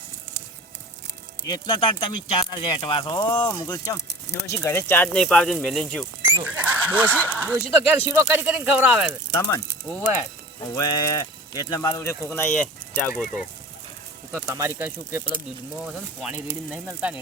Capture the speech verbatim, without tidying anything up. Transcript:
એટલે તાર તમે ચા ના લેટવા છો. મુકુલ ચમ ડોશી ઘરે ચા જ નહીં પાવતી ને મેલીને છું. ડોશી ડોશી તો ઘેર શીરો કરી કરીને ખવડાવે છે. તમન? ઓવે. હવે એટલે મારું જે કોકના એ ચા ગોતો. તો તમારી કઈ શું કે પેલા દૂધમાં છે ને પાણી રેડીને નહીં મળતા ને.